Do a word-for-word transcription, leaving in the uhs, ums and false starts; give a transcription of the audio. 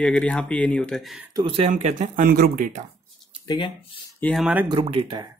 अगर यहाँ पे ये नहीं होता है तो उसे हम कहते हैं अनग्रुप डेटा, ठीक है। ये हमारा ग्रुप डेटा है।